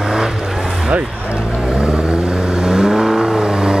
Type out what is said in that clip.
Nice.